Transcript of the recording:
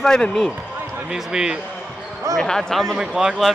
Does that even mean? It means we had time on the clock left.